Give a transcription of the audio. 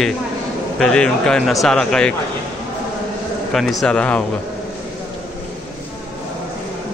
पहले उनका नसारा का एक कनीसा रहा होगा।